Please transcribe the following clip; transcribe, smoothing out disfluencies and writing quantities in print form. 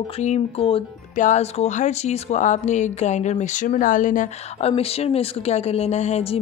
Cream को, प्याज को, हर चीज़ को आपने एक ग्राइंडर मिक्सचर में डाल लेना है और मिक्सचर में इसको क्या कर लेना है जी।